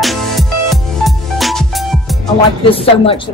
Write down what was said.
I like this so much that